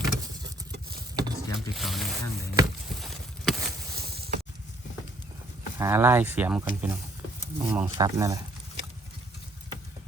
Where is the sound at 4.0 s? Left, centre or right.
Right.